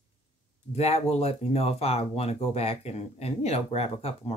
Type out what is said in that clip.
That will let me know if I want to go back and you know, grab a couple more.